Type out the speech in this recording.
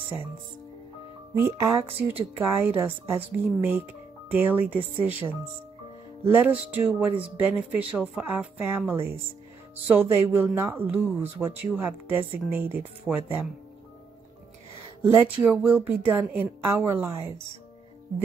Sense. We ask you to guide us as we make daily decisions. Let us do what is beneficial for our families so they will not lose what you have designated for them. Let your will be done in our lives.